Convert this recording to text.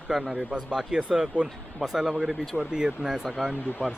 करणारे बस. बाकी असं कोण बसायला वगैरे बीचवरती येत नाही सकाळ आणि दुपार.